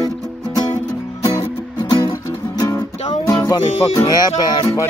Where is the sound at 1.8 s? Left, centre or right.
Left.